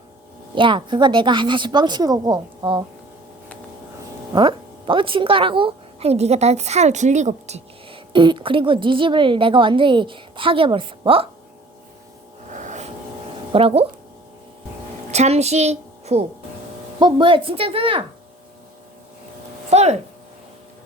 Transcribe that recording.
야, 그거 내가 사실 뻥친 거고. 어? 어? 뻥친 거라고? 아니, 네가 나한테 차를 줄 리가 없지. 그리고 네 집을 내가 완전히 파괴해버렸어. 뭐? 뭐라고? 잠시 후. 뭐야, 진짜잖아. 헐.